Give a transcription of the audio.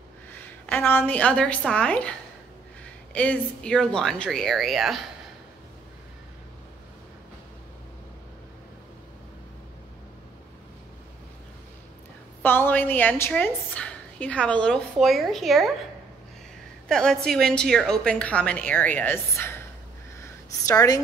And on the other side is your laundry area. Following the entrance, you have a little foyer here that lets you into your open common areas. Starting